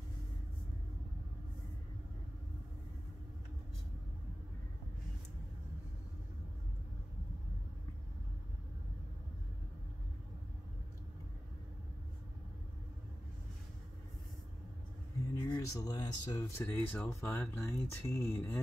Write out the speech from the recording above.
And here's the last of today's L519.